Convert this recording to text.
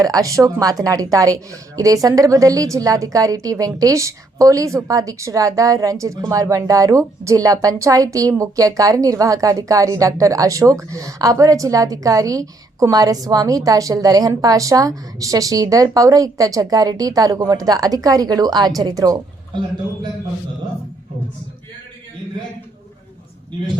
ಅಶೋಕ್ ಮಾತನಾಡಿದ್ದಾರೆ. ಇದೇ ಸಂದರ್ಭದಲ್ಲಿ ಜಿಲ್ಲಾಧಿಕಾರಿ ಟಿ ವೆಂಕಟೇಶ್, ಪೊಲೀಸ್ ಉಪಾಧೀಕ್ಷರಾದ ರಂಜಿತ್ ಕುಮಾರ್ ಬಂಡಾರು, ಜಿಲ್ಲಾ ಪಂಚಾಯಿತಿ ಮುಖ್ಯ ಕಾರ್ಯನಿರ್ವಾಹಕಾಧಿಕಾರಿ ಡಾ ಅಶೋಕ್, ಅಪರ ಜಿಲ್ಲಾಧಿಕಾರಿ ಕುಮಾರಸ್ವಾಮಿ, ತಹಶೀಲ್ದಾರ್ ರೆಹನ್ ಪಾಷಾ, ಶಶಿಧರ್, ಪೌರಾಯುಕ್ತ ಜಗ್ಗಾರೆಡ್ಡಿ, ತಾಲೂಕು ಮಟ್ಟದ ಅಧಿಕಾರಿಗಳು ಹಾಜರಿದ್ದರು. ಅಲ್ಲ, ಟೌನ್ ಪ್ಲಾನ್ ಬರ್ತದ. ಹೌದು. ಏನ್ರೆ ನೀವೆಷ್ಟು?